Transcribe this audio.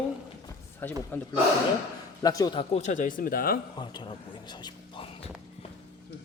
45파운드 플레이트 lock jaw 다 꽂혀져 있습니다. 아, 잘 안 보이네. 45파운드.